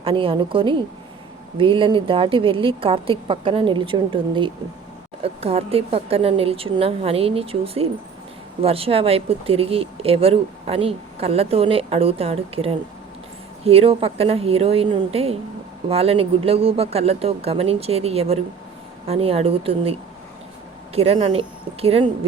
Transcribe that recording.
అని అనుకొని వీళ్ళని దాటి వెళ్ళి కార్తీక్ పక్కన నిలుచుంటుంది. కార్తీక్ పక్కన నిల్చున్న హనీని చూసి వర్ష వైపు తిరిగి ఎవరు అని కళ్ళతోనే అడుగుతాడు కిరణ్. హీరో పక్కన హీరోయిన్ ఉంటే వాళ్ళని గుడ్లగూబ కళ్ళతో గమనించేది ఎవరు అని అడుగుతుంది. కిరణ్.